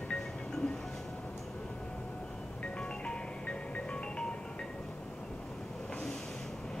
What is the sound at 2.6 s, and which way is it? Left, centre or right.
Marimba, centre.